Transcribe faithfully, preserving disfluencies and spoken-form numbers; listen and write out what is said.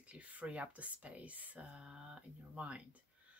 Free up the space uh, in your mind.